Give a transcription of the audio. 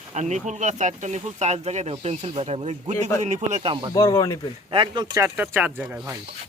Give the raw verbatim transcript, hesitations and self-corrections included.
আর nipple গুলো চারটা nipple চার জায়গায় দেখো, পেন্সিল ব্যাটার মধ্যে গুদি গুদি নিপুলের কাম। বড় বড় নিপেল। একদম চারটা চার জায়গায় ভাই।